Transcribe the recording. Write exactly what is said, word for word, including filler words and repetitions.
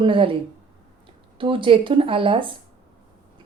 झाली. तू जेथून आलास.